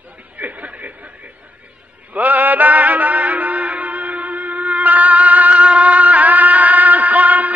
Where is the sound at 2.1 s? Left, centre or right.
Right.